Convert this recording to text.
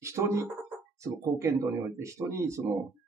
人に、その貢献度において人にその